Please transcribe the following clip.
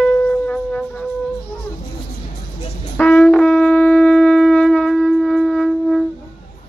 (no speech)